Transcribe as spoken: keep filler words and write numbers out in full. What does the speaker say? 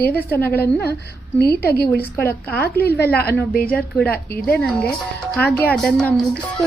ದೇವಸ್ಥಾನಗಳನ್ನು ನೀಟಾಗಿ ಉಳಿಸ್ಕೊಳ್ಳೋಕ್ಕಾಗ್ಲಿಲ್ವಲ್ಲ ಅನ್ನೋ ಬೇಜಾರು ಕೂಡ ಇದೆ ನನಗೆ. ಹಾಗೆ ಅದನ್ನು ಮುಗಿಸ್ಕೊಂಡು.